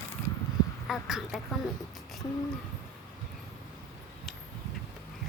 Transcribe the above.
เอาของตากล้องมาอีกครึ่ง